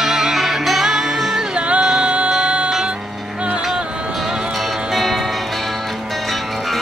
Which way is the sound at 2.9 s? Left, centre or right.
Right.